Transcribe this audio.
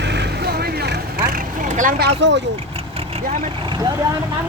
ฮะกำลังไปเอาโซ่อยู่ เดี๋ยวให้มันน้ำ